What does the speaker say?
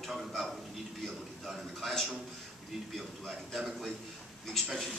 Talking about what you need to be able to get done in the classroom, you need to be able to do academically. We expect you to